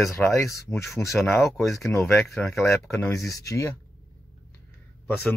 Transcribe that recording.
Raios, multifuncional, coisa que no Vectra naquela época não existia. Passando